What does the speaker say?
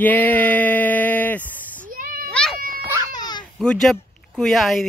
Yes! Good job, Kuya Irie.